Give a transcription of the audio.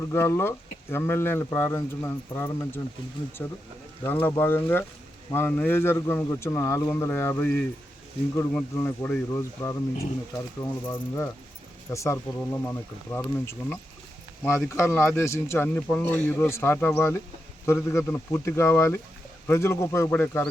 వర్గాల్లో ఎమ్మెల్యేలు ప్రారంభించమని పిలుపునిచ్చారు. దానిలో భాగంగా మన నియోజకవర్గానికి వచ్చిన 450 ఇంకుడు గుంతలని కూడా ఈరోజు ప్రారంభించుకునే కార్యక్రమంలో భాగంగా ఎస్ఆర్పురంలో మనం ఇక్కడ ప్రారంభించుకున్నాం. మా అధికారులను ఆదేశించి అన్ని పనులు ఈరోజు స్టార్ట్ అవ్వాలి, త్వరితగతిన పూర్తి కావాలి, ప్రజలకు ఉపయోగపడే కార్యక్రమం.